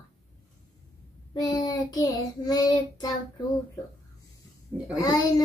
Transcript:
Kiitos, me.